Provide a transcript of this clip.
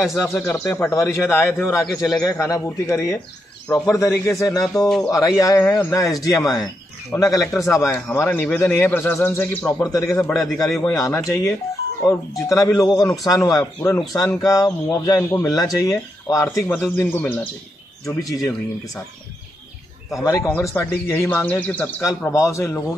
हिसाब से करते हैं। पटवारी शायद आए थे और आके चले गए, खाना पूर्ति करी है प्रॉपर तरीके से। ना तो RI आए हैं, ना SDM आए हैं और ना कलेक्टर साहब आए हैं। हमारा निवेदन ये है प्रशासन से कि प्रॉपर तरीके से बड़े अधिकारियों को यहाँ आना चाहिए और जितना भी लोगों का नुकसान हुआ है पूरा नुकसान का मुआवजा इनको मिलना चाहिए और आर्थिक मदद भी इनको मिलना चाहिए, जो भी चीज़ें हुई इनके साथ में। तो हमारी कांग्रेस पार्टी की यही मांग है कि तत्काल प्रभाव से इन लोगों।